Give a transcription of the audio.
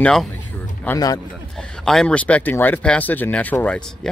No, I'm not. I am respecting right of passage and natural rights. Yeah.